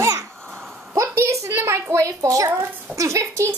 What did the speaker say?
Yeah. Put these in the microwave for 15